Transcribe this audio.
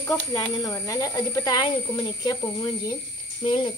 Of land എന്ന് പറഞ്ഞാൽ അതിപ്പോൾ താഴെ നിൽക്കുമ്പോൾ ഞെക്കിയാൽ പൊങ്ങുകയും ചെയ്യും, മേളിൽ.